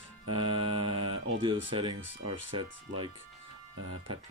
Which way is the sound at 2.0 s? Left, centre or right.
Right.